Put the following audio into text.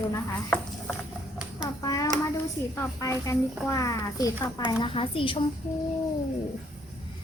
นะคะ ต่อไปเรามาดูสีต่อไปกันดีกว่า สีต่อไปนะคะ สีชมพู